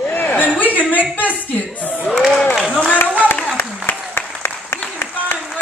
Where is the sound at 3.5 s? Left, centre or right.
Left.